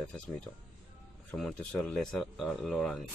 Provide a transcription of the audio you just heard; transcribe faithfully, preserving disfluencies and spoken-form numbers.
فسميتو في ال amortisseur اليسار اللوراني.